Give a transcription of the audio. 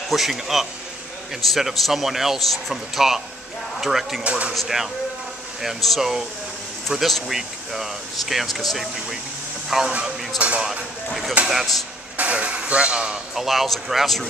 Pushing up instead of someone else from the top directing orders down. And so for this week, Skanska Safety Week, empowerment means a lot because that's allows a grassroots